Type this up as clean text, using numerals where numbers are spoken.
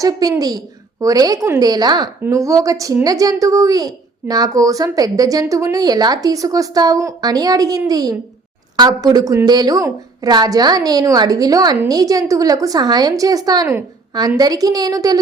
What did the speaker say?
చెప్పింది. ఒరే కుందేలా, నువ్వు ఒక చిన్న జంతువువి, నా కోసం పెద్ద జంతువును ఎలా తీసుకొస్తావు అని అడిగింది. అప్పుడు కుందేలు, రాజా, నేను అడవిలో అన్ని జంతువులకు సహాయం చేస్తాను. అందరికీ నేను తెలుసు.